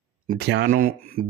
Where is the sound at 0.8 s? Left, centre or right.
Right.